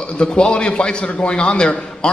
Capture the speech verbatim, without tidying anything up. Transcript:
The quality of fights that are going on there aren't.